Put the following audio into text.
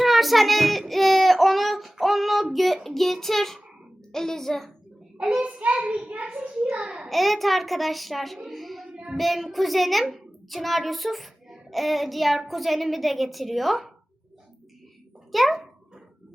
Çınar, sen onu getir Eliz'e. Elis gel, video çekiyoruz. Evet arkadaşlar. Benim kuzenim Çınar Yusuf diğer kuzenimi de getiriyor. Gel.